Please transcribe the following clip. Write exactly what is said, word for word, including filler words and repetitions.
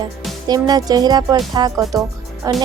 તેમના ચહેરા પર થાક હતો અને.